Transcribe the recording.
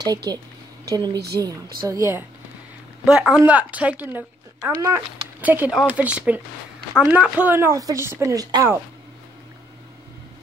Take it to the museum. So yeah. But I'm not taking all fidget spinners. I'm not pulling all fidget spinners out.